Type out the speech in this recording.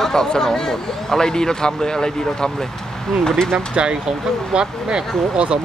ตอบสนองหมดอะไรดีเราทำเลยอะไรดีเราทำเลย วันนี้น้ำใจของทั้งวัดแม่ครัวอสม.